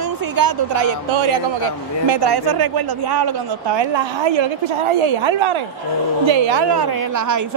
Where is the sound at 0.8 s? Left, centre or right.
Right.